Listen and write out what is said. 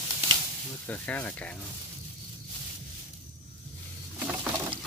Nước khá là cạn luôn.